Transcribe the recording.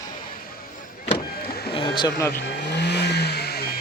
হচ্ছে আপনার।